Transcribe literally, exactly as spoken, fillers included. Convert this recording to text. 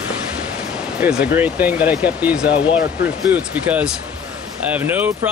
It is a great thing that I kept these uh, waterproof boots because I have no problem.